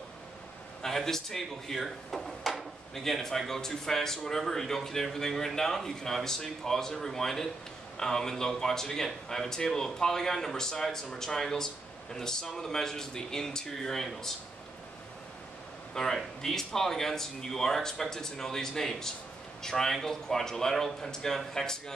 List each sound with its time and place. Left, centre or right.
0.8 s speech: centre
15.9 s speech: centre